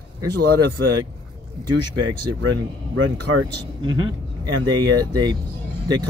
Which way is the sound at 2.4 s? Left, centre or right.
Right.